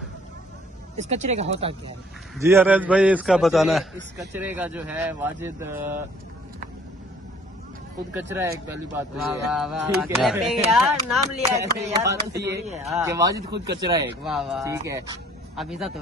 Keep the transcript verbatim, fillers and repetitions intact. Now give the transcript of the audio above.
इस कचरे का होता क्या है? जी अरेज भाई, इसका बताना है। इस कचरे का जो है वाजिद खुद कचरा है, एक पहली बात तो ये है। वाह वाह वाह, ठीक है। यार नाम लिया इसने यार, बात ये कि वाजिद खुद कचरा है। वाह वाह, ठीक है। अब इज्जत।